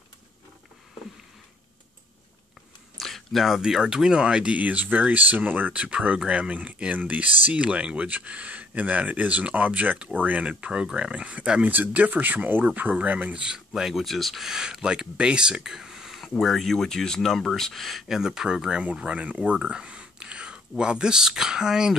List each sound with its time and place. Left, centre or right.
3.0 s speech: centre
4.6 s speech: right
5.7 s speech: right
10.5 s speech: centre
11.7 s speech: right; by 14.5 s centre
14.5 s speech: centre
16.3 s speech: centre
18.0 s speech: centre